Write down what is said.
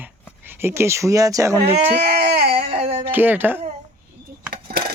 এ কে শুয়ে আছে এখন দেখছি? কে এটা?